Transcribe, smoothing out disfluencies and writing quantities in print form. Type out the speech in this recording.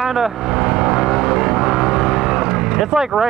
It's like right